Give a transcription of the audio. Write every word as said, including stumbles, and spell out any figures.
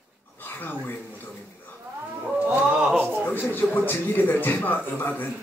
파라오의 무덤입니다. 여기서 이제 곧 들리게 될 테마 음악은.